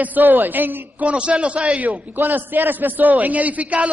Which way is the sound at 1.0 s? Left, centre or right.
Right.